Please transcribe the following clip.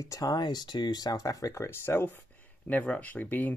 Ties to South Africa itself, never actually been.